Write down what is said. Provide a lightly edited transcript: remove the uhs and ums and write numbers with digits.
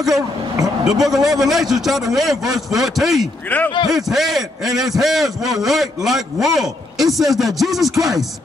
The book of Revelation, chapter 1, verse 14. His head and his hairs were white like wool. It says that Jesus Christ